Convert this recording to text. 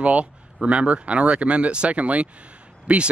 Of all, remember, I don't recommend it. Secondly, be safe.